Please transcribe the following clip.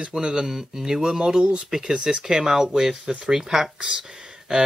Is one of the newer models because this came out with the 3-packs.